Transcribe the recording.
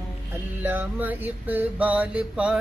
Allama Iqbal.